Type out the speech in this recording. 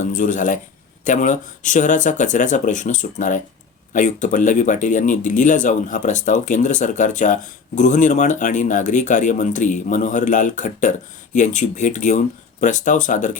मंजूर झालाय. त्यामुळं शहराचा कचऱ्याचा प्रश्न सुटणार आहे. आयुक्त पल्लवी पाटील यांनी दिल्लीला जाऊन हा प्रस्ताव केंद्र सरकारच्या गृहनिर्माण आणि नागरी कार्य मंत्री मनोहरलाल खट्टर यांची भेट घेऊन प्रस्ताव सादर.